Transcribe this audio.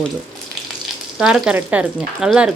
போதும். காரம் கரெக்டாக இருக்குங்க, நல்லா இருக்கு.